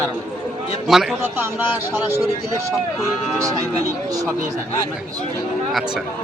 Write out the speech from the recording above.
মানে তো আমরা সরাসরি দিলে সব করে যে সাহেব আলী সবই জানি, আমরা কিছু জানি না। আচ্ছা।